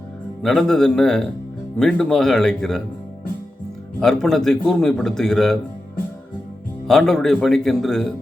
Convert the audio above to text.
நடந்தது என்ன? மீண்டுமாக அழைக்கிறார், அர்ப்பணத்தை கூர்மைப்படுத்துகிறார். ஆண்டவருடைய பணிக்கென்று.